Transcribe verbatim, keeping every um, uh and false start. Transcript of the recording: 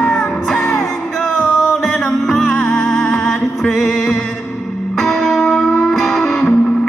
Tangled in a mighty thread.